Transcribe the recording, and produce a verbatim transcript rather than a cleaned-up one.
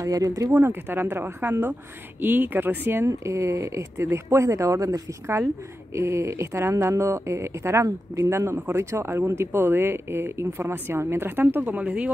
Diario El Tribuno, que estarán trabajando y que recién, eh, este, después de la orden del fiscal, eh, estarán dando, eh, estarán brindando, mejor dicho, algún tipo de eh, información. Mientras tanto, como les digo,